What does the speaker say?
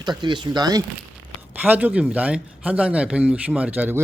부탁드리겠습니다. 파족입니다. 한 상당에 160만원짜리고요.